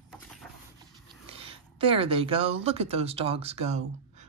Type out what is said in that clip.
There they go. Look at those dogs go.